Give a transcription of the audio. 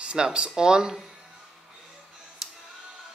Snaps on.